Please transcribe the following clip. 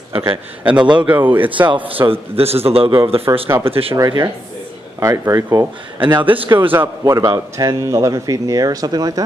Okay, and the logo itself, so this is the logo of the first competition right here? Yes. All right, very cool. And now this goes up, what, about 10, 11 feet in the air or something like that?